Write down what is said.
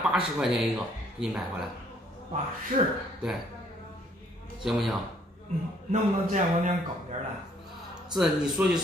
80块钱一个，给你买回来。 80？对，行不行？嗯，能不能再往点高点来？这你说句。